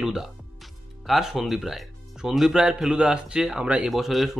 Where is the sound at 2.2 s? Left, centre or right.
Centre.